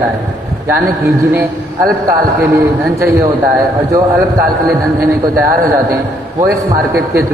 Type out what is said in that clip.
है। यानी कि जिन्हें अल्पकाल के लिए धन चाहिए होता है और जो अल्पकाल के लिए धन देने को तैयार हो जाते हैं, वो इस मार्केट के।